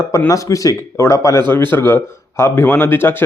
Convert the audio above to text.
50 cusec एवढा पाण्याचा विसर्ग हा भीमा नदीच्या.